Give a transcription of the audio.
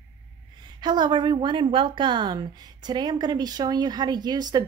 Hello everyone and welcome. Today I'm going to be showing you how to use the